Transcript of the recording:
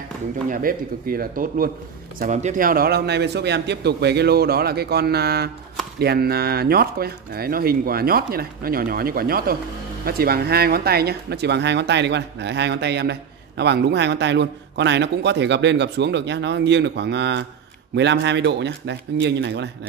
Dùng trong nhà bếp thì cực kỳ là tốt luôn. Sản phẩm tiếp theo đó là hôm nay bên shop em tiếp tục về cái lô đó là cái con đèn nhót các bác nhá. Đấy, nó hình quả nhót như này, nó nhỏ nhỏ như quả nhót thôi. Nó chỉ bằng hai ngón tay nhá, nó chỉ bằng hai ngón tay này các bạn. Đấy, hai ngón tay em đây. Nó bằng đúng hai ngón tay luôn. Con này nó cũng có thể gập lên gập xuống được nhá, nó nghiêng được khoảng 15 20 độ nhá. Đây, nó nghiêng như này các bạn này.